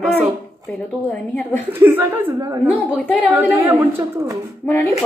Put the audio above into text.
Pasó. Ay, pelotuda de mierda. Saca el celular acá. No, porque está grabando el Pero te voy a audio. manchar todo. Bueno, no importa.